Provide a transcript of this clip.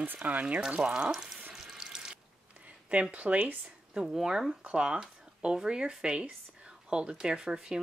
On your cloth. Then place the warm cloth over your face. Hold it there for a few